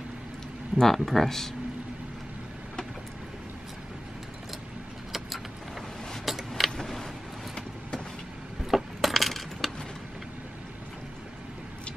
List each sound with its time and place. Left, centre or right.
0.7 s speech: centre
5.1 s vehicle: centre
6.5 s vehicle: centre
8.6 s coin: centre